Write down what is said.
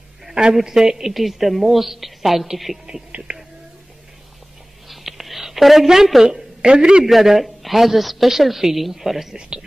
I would say it is the most scientific thing to do. For example, every brother has a special feeling for a sister.